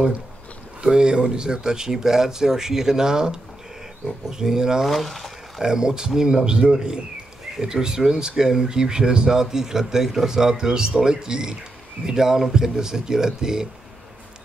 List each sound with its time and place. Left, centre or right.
0.8 s speech: right
4.8 s speech: centre
5.6 s speech: centre